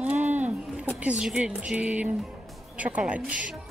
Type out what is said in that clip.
Cookies de chocolate.